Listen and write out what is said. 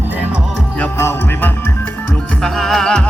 อย่าเผาไปมักลูกสา